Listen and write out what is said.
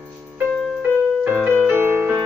(no speech)